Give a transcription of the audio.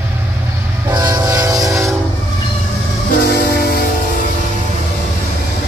(no speech)